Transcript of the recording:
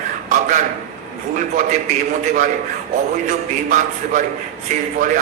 আপনার ভুল পথে প্রেম হতে পারে, অবৈধ প্রেম আসতে পারে, সেই ফলে।